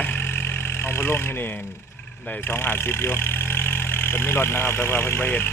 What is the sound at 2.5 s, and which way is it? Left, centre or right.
Speech, left.